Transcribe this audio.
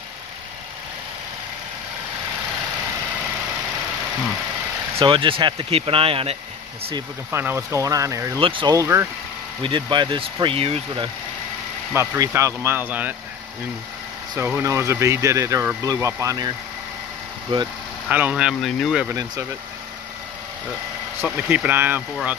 So I just have to keep an eye on it and see if we can find out what's going on there. It looks older. We did buy this pre-used with about 3,000 miles on it. And so who knows if he did it or blew up on there. But I don't have any new evidence of it. But something to keep an eye on for out